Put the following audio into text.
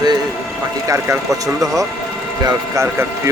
পাখি কার কার পছন্দ হয়, কার কার প্রিয়।